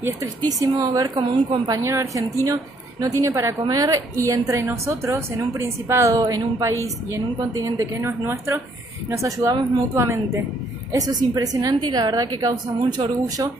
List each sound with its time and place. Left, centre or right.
0.5 s a woman's voice: right
1.1 s a woman's voice: right
1.7 s a woman's voice: right
3.6 s a woman's voice: right
6.1 s a woman's voice: right
9.1 s a woman's voice: right
10.9 s a woman's voice: right